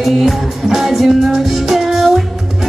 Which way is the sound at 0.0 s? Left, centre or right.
Centre.